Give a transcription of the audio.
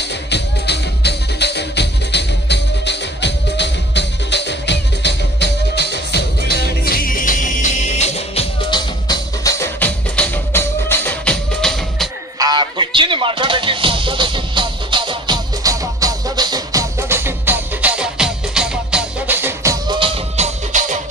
ఆ కుర్చీని.